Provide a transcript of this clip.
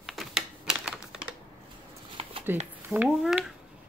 Day 4.